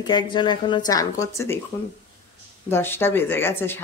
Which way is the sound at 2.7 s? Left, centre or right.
Centre.